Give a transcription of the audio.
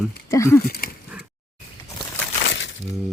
จ้ะ